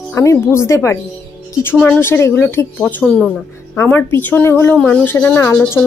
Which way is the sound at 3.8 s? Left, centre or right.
Left.